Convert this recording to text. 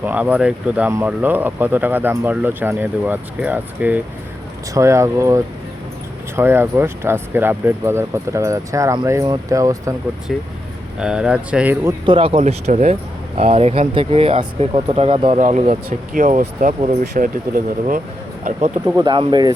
আবার একটু দাম বাড়লো, কত টাকা দাম বাড়লো জানিয়ে দেবো আজকে। আজকে 6 আগস্ট, আজকের আপডেট বাজার কত টাকা যাচ্ছে। আর আমরা এই মুহূর্তে অবস্থান করছি রাজশাহীর উত্তরা কোল্ড স্টোরে। আর এখান থেকে আজকে কত টাকা দর আলু যাচ্ছে, কি অবস্থা, পুরো বিষয়টি তুলে ধরবো। আর কতটুকু দাম বেড়েছে।